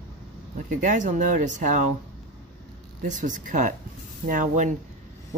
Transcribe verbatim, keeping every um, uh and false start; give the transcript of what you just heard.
If you guys will notice how this was cut. Now when,